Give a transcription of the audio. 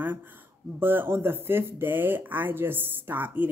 But on the fifth day, I just stopped eating.